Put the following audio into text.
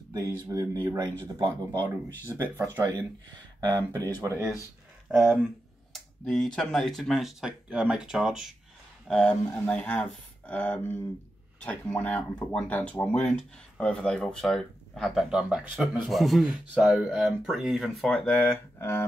these within the range of the Blight Bombardment, which is a bit frustrating, but it is what it is. The Terminators did manage to make a charge, and they have taken one out and put one down to one wound. However, they've also had that done back to them as well. So pretty even fight there.